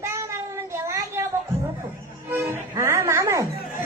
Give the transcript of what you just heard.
ಮಂದಿ ಯಾವಾಗ ಹೇಳ್ಬೇಕು ಹುರುಪು. ಹಾ ಮಾಮ.